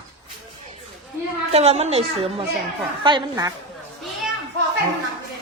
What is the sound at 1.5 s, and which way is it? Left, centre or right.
A woman's voice, right.